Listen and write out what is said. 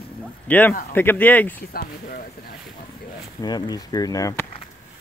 Get 'em. Pick up the eggs. She saw me throw it, so now she wants to do it. Yep, you screwed now.